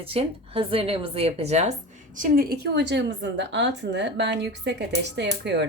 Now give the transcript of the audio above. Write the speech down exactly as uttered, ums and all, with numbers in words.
İçin hazırlığımızı yapacağız. Şimdi iki ocağımızın da altını ben yüksek ateşte yakıyorum.